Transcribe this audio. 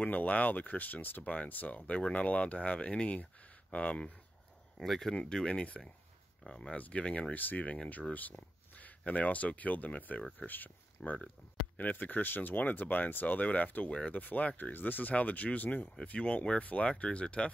Wouldn't allow the Christians to buy and sell. They were not allowed to have any, they couldn't do anything as giving and receiving in Jerusalem. And they also killed them if they were Christian, murdered them. And if the Christians wanted to buy and sell, they would have to wear the phylacteries. This is how the Jews knew. If you won't wear phylacteries or